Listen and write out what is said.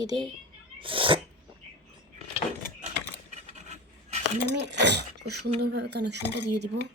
দিই। আমি খুব সুন্দরভাবে কানেকশনটা দিয়ে দিব।